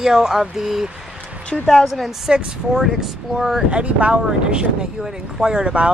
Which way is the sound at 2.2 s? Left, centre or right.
Centre.